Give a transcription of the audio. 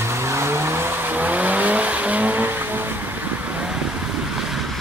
(no speech)